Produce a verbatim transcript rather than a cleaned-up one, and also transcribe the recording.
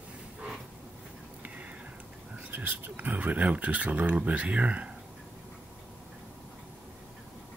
Let's just move it out just a little bit here.